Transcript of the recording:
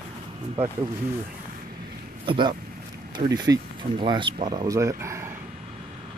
I'm back over here about 30 feet from the last spot I was at.